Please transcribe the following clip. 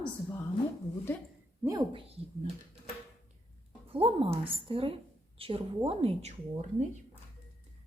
З вами буде необхідно фломастери червоний, чорний.